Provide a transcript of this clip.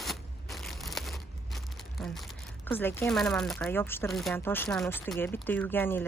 Mana. Qizlar, keyin mana bunaqa yopishtirilgan toshlarni ustiga bitta yuvganinglar.